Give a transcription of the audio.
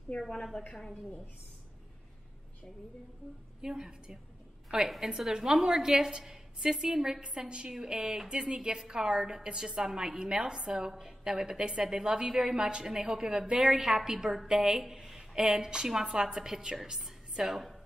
Your one-of-a-kind niece. Should I read it out loud? You don't have to. Okay, and so there's one more gift. Sissy and Rick sent you a Disney gift card. It's just on my email, so that way, but they said they love you very much and they hope you have a very happy birthday, and she wants lots of pictures. So.